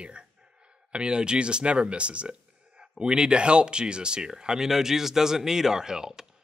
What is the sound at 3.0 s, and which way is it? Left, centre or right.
A man's voice, right.